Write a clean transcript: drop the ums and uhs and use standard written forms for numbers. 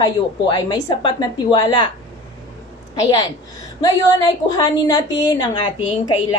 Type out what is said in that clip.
Kayo po ay may sapat na tiwala. Ayan. Ngayon ay kuhanin natin ang ating kailangan.